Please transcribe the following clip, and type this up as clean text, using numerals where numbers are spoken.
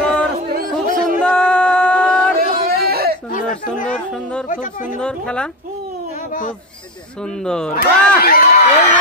খুব সুন্দর সুন্দর সুন্দর সুন্দর, খুব সুন্দর খেলা, খুব সুন্দর। বাহ!